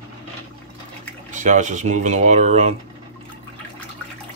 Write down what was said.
See how it's just moving the water around?